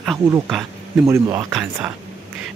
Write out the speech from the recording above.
Ahurũka nĩ mũrimũ wa cancer.